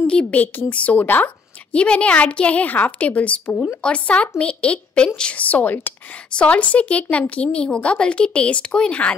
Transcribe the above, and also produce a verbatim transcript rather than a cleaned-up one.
Baking soda, ये मैंने add किया है half table spoon, और साथ में एक pinch salt. Salt से केक नमकीन नहीं होगा बल्कि टेस्ट को इन्हांस।